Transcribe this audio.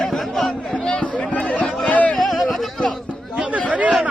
ಸರಿ.